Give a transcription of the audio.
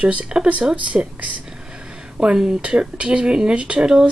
Episode 6. When Teenage Mutant Ninja Turtles.